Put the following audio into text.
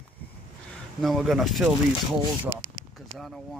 Now we're going to fill these holes up because I don't want